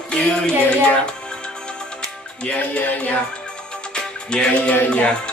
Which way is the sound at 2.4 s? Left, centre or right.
Left.